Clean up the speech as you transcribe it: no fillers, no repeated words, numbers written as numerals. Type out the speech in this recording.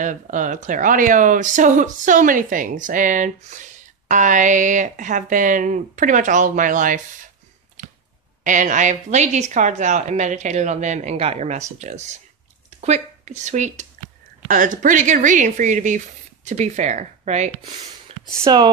Clairaudio, so many things. And I have been pretty much all of my life, and I've laid these cards out and meditated on them and got your messages. Quick, sweet. It's a pretty good reading for you to be fair, right? So